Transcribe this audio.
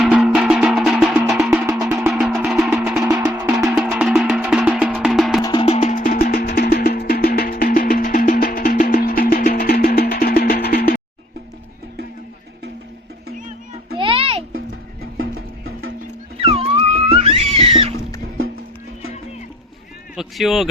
પક્ષીઓ.